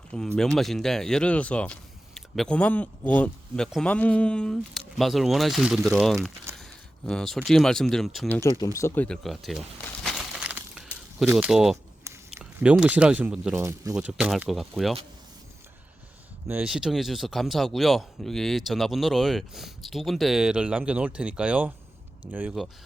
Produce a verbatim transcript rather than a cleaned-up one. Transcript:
좀 매운맛인데, 예를 들어서 매콤한 원- 매콤한 맛을 원하시는 분들은 어, 솔직히 말씀드리면 청양고추를 좀 섞어야 될 것 같아요. 그리고 또 매운 거 싫어하시는 분들은 이거 적당할 것 같고요. 네, 시청해 주셔서 감사하고요. 여기 전화번호를 두 군데를 남겨 놓을 테니까요. 이거.